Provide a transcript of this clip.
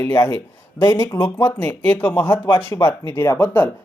आहे. दैनिक लोकमतने एक महत्त्वाची बातमी दिल्याबद्दल.